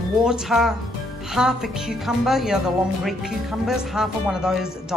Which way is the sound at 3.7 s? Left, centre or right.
Centre.